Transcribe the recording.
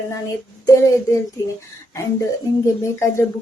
ನಾನು ಎದ್ದೇಳೇ ಎದ್ದೇಳ್ತೀನಿ. ಆ್ಯಂಡ್ ನಿಮಗೆ ಬೇಕಾದರೆ.